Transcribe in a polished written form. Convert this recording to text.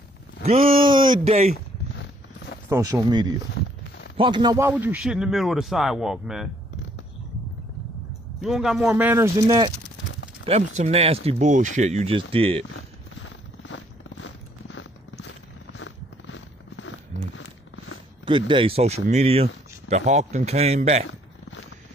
Good day, social media. Punk, now why would you shit in the middle of the sidewalk, man? You don't got more manners than that? That was some nasty bullshit you just did. Good day, social media. The Hawkton came back.